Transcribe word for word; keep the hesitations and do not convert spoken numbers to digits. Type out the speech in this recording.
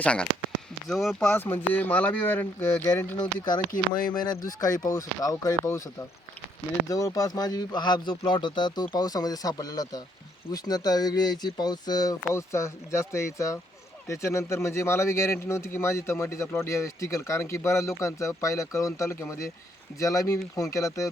सांगाल? जवळपास म्हणजे मला बी गॅरंटी नव्हती, कारण की मे महिन्यात दुष्काळी पाऊस होता, अवकाळी पाऊस होता. म्हणजे जवळपास माझी हा जो प्लॉट होता तो पावसामध्ये सापडलेला होता. उष्णता वेगळी यायची, पाऊस पाऊस जास्त यायचा. त्याच्यानंतर म्हणजे मला बी गॅरंटी नव्हती की माझी टमाटीचा प्लॉट यावेळेस टिकेल, कारण की बऱ्याच लोकांचा पाहिला कळवण तालुक्यामध्ये ज्याला मी फोन केला तर.